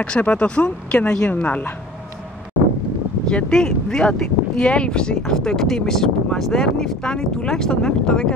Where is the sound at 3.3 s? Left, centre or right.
Centre.